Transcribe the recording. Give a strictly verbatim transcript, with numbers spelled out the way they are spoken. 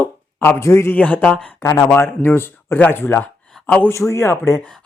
આપ જોઈ રહ્યા હતા કાનાબાર ન્યૂઝ રાજુલા. આવો જોઈએ આપણે.